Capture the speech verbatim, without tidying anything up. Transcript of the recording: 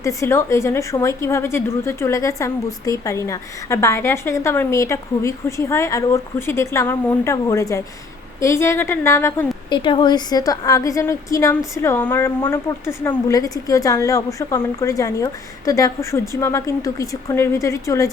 ছিল, এই জন্য সময় কীভাবে যে দ্রুত চলে গেছে আমি বুঝতেই পারি না। আর বাইরে আসলে কিন্তু আমার মেয়েটা খুবই খুশি হয়, আর ওর খুশি দেখলে আমার মনটা ভরে যায়। এই জায়গাটার নাম এখন এটা হয়েছে, তো আগে যেন কী নাম ছিল আমার মনে পড়তেছে না, ভুলে গেছি, কেউ জানলে অবশ্যই কমেন্ট করে জানিও। তো দেখো সূর্যি মামা কিন্তু কিছুক্ষণের ভিতরেই চলে।